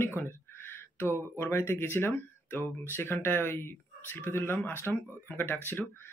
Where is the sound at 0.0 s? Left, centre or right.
Left.